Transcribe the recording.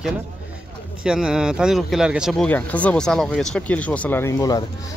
Akalar. Tonirovkalargacha bo'lgan. Qiziq bo'lsa aloqaga chiqib kelishib olsalaring bo'ladi.